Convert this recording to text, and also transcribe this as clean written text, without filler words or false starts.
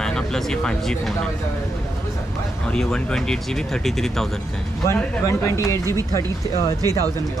आएगा, प्लस ये 5G phone है और ये 128 GB 33,000 का है। 128 GB 33,000 में।